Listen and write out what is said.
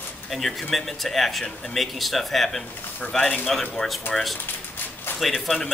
And your commitment to action and making stuff happen, providing motherboards for us, played a fundamental